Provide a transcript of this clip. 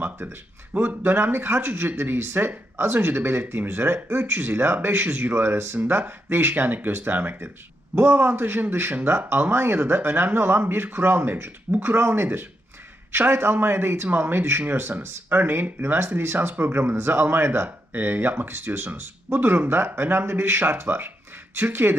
Bulunmaktadır. Bu dönemlik harç ücretleri ise az önce de belirttiğim üzere 300 ila 500 euro arasında değişkenlik göstermektedir. Bu avantajın dışında Almanya'da da önemli olan bir kural mevcut. Bu kural nedir? Şayet Almanya'da eğitim almayı düşünüyorsanız, örneğin üniversite lisans programınızı Almanya'da yapmak istiyorsunuz. Bu durumda önemli bir şart var. Türkiye'de